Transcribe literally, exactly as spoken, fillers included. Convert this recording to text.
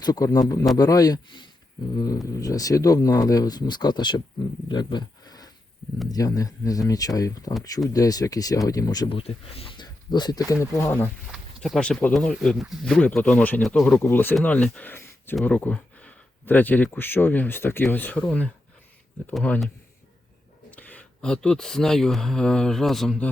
Цукор наб- набирає, е, вже съедобна, але ось муската ще м, якби м, я не, не замічаю. Так, чуть десь в якійсь ягоді може бути. Досить таки непогано. Це перше плодоно... е, друге плодоношення. Того року було сигнальне, цього року третій рік кущові, ось такі ось грони непогані. А тут з нею е, разом, да,